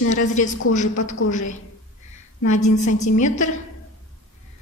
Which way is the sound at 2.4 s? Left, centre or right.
Left.